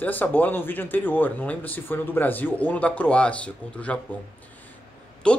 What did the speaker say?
Essa bola no vídeo anterior, não lembro se foi no do Brasil ou no da Croácia contra o Japão. Todo